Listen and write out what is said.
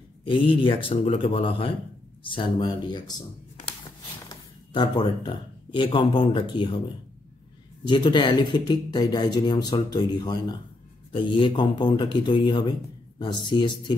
এই রিয়াকশনগুলোকে বলা হয় স্যান্ডমায়ার রিয়াকশন। তারপরেরটা এ কম্পাউন্ডটা কি হবে? যেহেতু এটা অ্যালিফেটিক তাই ডাইজোনিয়াম সল্ট তৈরি হয় না, তাই এ কম্পাউন্ডটা কি তৈরি হবে না CH3।